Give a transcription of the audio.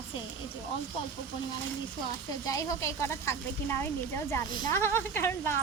আছে, এই যে অল্প অল্প পরিমাণে লিচু আছে। যাই হোক, এই কটা থাকবে কিনা আমি নিজেও জানি না, কারণ।